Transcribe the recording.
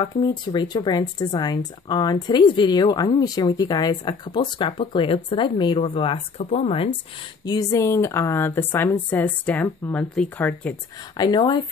Welcome you to Rachel Brandt's Designs. On today's video, I'm going to be sharing with you guys a couple scrapbook layouts that I've made over the last couple of months using the Simon Says Stamp monthly card kits. I know I